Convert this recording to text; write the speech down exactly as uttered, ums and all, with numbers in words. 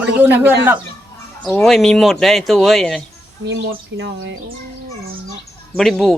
บ่ได้อยู่ในเฮือนดอก โอ้ยมีหมดได้ตู้เอ้ย มีหมดพี่น้องเลยโอ้ยเนาะ บริบู